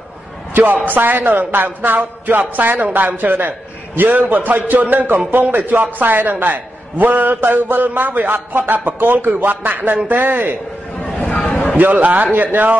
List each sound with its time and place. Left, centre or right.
0.8 s a man's voice: right
11.4 s a sound: centre
11.7 s a man's voice: right